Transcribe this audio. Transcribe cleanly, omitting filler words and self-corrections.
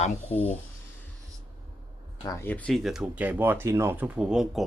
3 คู่ เอฟซีจะถูกใจบ่ที่น้องชมพู่วงกลม